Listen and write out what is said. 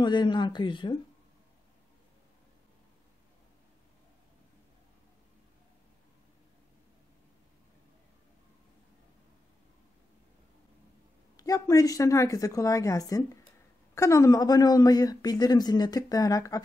Modelimin arka yüzü. Yapmayı düşünen herkese kolay gelsin. Kanalıma abone olmayı, bildirim ziline tıklayarak